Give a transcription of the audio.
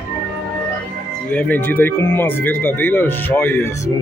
E é vendido aí como umas verdadeiras joias.